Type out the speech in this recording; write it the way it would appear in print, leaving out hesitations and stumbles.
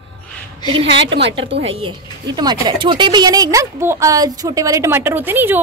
लेकिन है टमाटर तो है ही है, ये टमाटर है। छोटे भैया ने एक ना वो छोटे वाले टमाटर होते नहीं जो।